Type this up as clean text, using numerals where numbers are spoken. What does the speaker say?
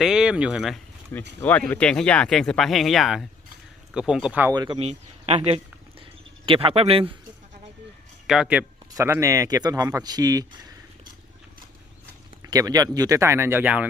ต็มอยู่เห็นไหมนี่ว่าจะไปแกงให้ย่าแกงใส่ปลาแห้งให้ย่ากระพงกระเพราอะไรก็มีอ่ะเดี๋ยว เก็บผักแป๊บนึง เก็บผักอะไรดี ก็เก็บสะระแหน่เก็บต้นหอมผักชี เก็บยอดอยู่ใต้ๆนั้นยาวๆนั้น